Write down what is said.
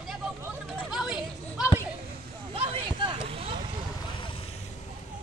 Gol contra, vai, Ica! Vai, Ica! Vai, Ica!